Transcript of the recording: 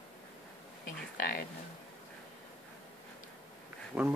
I think he's tired now. One more.